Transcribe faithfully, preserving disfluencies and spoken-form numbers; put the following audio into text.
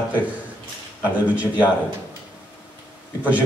Ale ludzie wiary. I podziękuję.